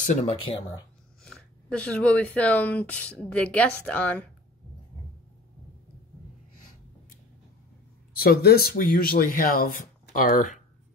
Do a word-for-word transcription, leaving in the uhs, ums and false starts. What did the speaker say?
Cinema camera. This is what we filmed the guest on. So this, we usually have our